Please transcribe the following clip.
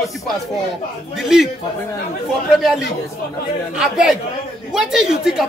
Goalkeepers for the league, for Premier League. Abeg, wetin you think?